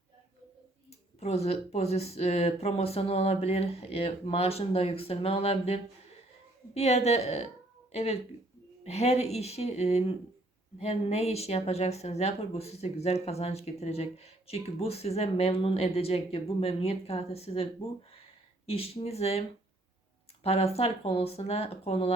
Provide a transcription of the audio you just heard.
Promosyon olabilir, maaşın da yükselme olabilir. Bir yerde evet, her işi, her ne iş yapacaksınız yapın, bu size güzel kazanç getirecek. Çünkü bu size memnun edecek diyor. Bu memnuniyet kartı size bu işinize parasal konular.